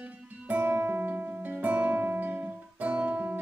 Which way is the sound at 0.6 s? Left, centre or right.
Right.